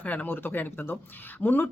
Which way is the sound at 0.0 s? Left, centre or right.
Left.